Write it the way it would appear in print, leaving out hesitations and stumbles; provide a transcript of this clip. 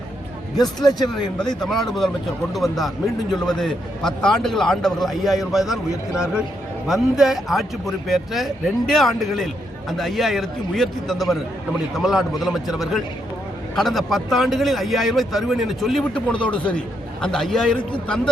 Guest lecturer என்பதை தமிழ்நாடு முதலமைச்சர் கொண்டு வந்தார். மீண்டும் சொல்வது, 10 ஆண்டுகள் ஆண்டவர்கள் 5000 ரூபாய் தான் உயர்த்தினார்கள். வந்த ஆட்சி பொறுப்பேற்ற 2 ஆண்டுகளில் அந்த 5000 உயர்த்தி தந்தவர் நம்முடைய தமிழ்நாடு முதலமைச்சர் அவர்கள். கடந்த 10 ஆண்டுகளில் 5000 ரூபாய் தருவேன் என்று சொல்லிவிட்டு போனதோடு சரி, அந்த 5000 தந்த.